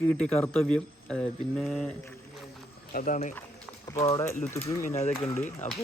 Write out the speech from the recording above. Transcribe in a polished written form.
കിട്ടിയ കർത്തവ്യം. പിന്നെ അതാണ്. അപ്പോൾ അവിടെ ലുത്തുഫും മിനാജൊക്കെ ഉണ്ട്. അപ്പോൾ.